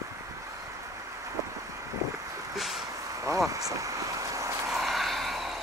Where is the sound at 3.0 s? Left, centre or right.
Right.